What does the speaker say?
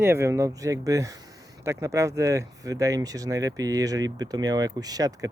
Nie wiem, no jakby tak naprawdę wydaje mi się, że najlepiej, jeżeli by to miało jakąś siatkę.